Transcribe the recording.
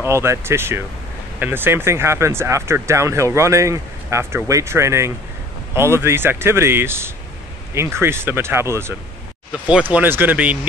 All that tissue. And the same thing happens after downhill running, after weight training. All of these activities increase the metabolism. The fourth one is going to be